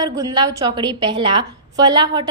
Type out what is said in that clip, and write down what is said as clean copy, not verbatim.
ગુંદલાવ ચોકડી પહેલા ફલા હોટલ.